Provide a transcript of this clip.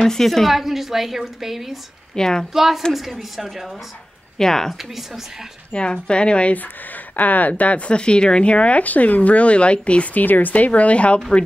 See if they I can just lay here with the babies. Yeah. Blossom's gonna be so jealous. Yeah. It's gonna be so sad. Yeah. But anyways, that's the feeder in here. I actually really like these feeders. They really help.